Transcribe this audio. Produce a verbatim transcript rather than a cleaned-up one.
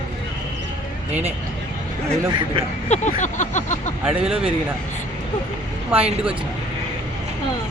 నేనే అడవిలో పుట్టిన, అడవిలో పెరిగిన, మా ఇంటికి వచ్చిన.